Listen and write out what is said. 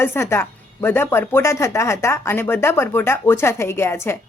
હતા, બધા પરપોટા થતા હતા અને બધા પરપોટા ઓછા થઈ ગયા છે.